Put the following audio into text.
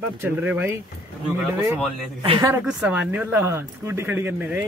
अब चल रहे भाई मिडवे, अरे कुछ सामान नहीं, मतलब हाँ स्कूटी खड़ी करने गए।